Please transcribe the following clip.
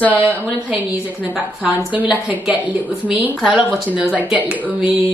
So I'm gonna play music in the background. It's gonna be like a get lit with me, because I love watching those, like get lit with me.